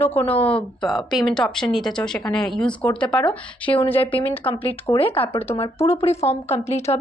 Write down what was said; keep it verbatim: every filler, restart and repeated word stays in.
কোনো payment option নিতে চাও, সেখানে ইউজ করতে পারো। সেই অনুযায়ী পেমেন্ট কমপ্লিট করে তারপরে তোমার পুরোপুরি ফর্ম কমপ্লিট হবে।